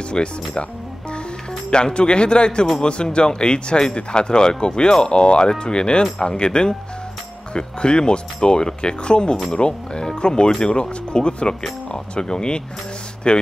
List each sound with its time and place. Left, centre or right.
0.1 s speech: left
1.7 s speech: left